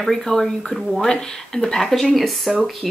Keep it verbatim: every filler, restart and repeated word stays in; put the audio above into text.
Every color you could want, and the packaging is so cute.